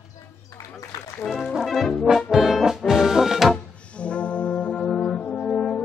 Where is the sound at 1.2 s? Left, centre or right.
Left.